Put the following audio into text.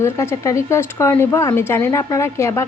কাছে একটা রিকোয়েস্ট করে নিব। আমি জানি না আপনারা কে বা।